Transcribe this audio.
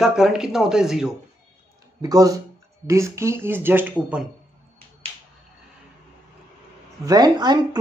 का करंट कितना होता है? Zero, because this key is just open. When I am